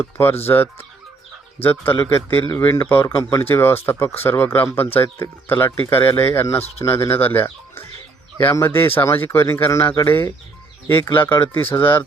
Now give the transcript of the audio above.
For Jat, Jat तालुक्यातील wind power कंपनीचे व्यवस्थापक, सर्व ग्रामपंचायत, तलाठी कार्यालय यांना सूचना देण्यात आल्या. यामध्ये सामाजिक वनीकरणाकडे 1,38,000.